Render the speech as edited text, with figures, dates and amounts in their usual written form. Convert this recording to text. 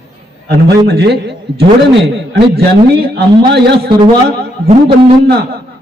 अन्वय म्हणजे जोडणे. आणि ज्यांनी आम्हा या सर्व गुरुबंधूंना.